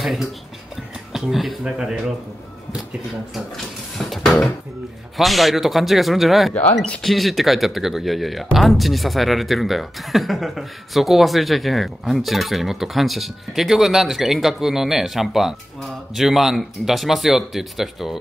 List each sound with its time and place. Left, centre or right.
0.0 s speech: centre
4.0 s a sound: centre
5.1 s speech: centre
6.5 s speech: centre
7.0 s speech: centre